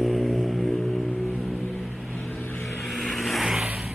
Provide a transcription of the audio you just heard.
(no speech)